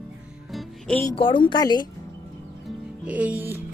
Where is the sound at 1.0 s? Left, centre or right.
Left.